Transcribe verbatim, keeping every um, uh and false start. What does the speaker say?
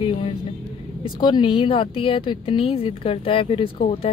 इसने इसको नींद आती है तो इतनी ज़िद करता है, फिर इसको होता है।